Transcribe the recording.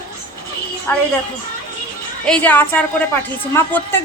আর এই দেখো, এই যে আচার করে পাঠিয়েছে মা প্রত্যেক।